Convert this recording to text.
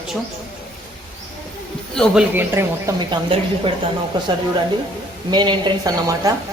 లోపలికి ఎంట్రీ మొత్తం మీకు అందరికి చూపెడతాను, ఒకసారి చూడండి. మెయిన్ ఎంట్రన్స్ అన్నమాట.